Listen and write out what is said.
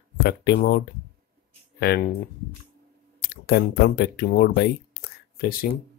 Factory mode and confirm factory mode by pressing.